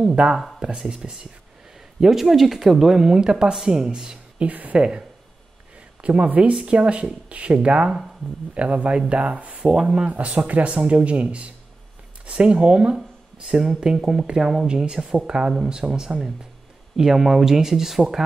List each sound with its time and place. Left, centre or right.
0.0 s speech: centre
2.0 s speech: centre
4.4 s speech: right
4.7 s speech: centre
9.8 s speech: centre
10.1 s speech: right; by 18.2 s centre